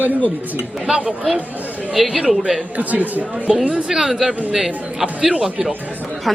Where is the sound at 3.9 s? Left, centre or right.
Centre.